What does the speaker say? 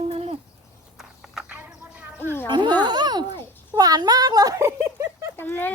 นั่นเลย เหนียวมาก หวานมากเลย แต่มัน